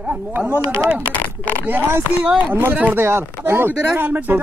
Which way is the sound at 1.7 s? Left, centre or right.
Right.